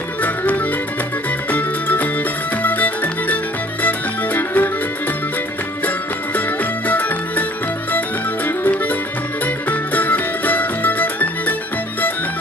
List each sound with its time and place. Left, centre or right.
0.2 s music: left
5.9 s music: left
8.5 s music: left